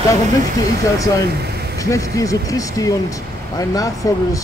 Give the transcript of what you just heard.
Darum möchte ich als ein Knecht Jesu Christi und ein Nachfolger des